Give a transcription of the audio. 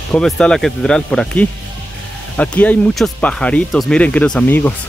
¿Cómo está la catedral por aquí? Aquí hay muchos pajaritos, miren, queridos amigos.